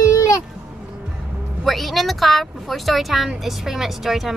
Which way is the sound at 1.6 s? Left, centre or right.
Centre.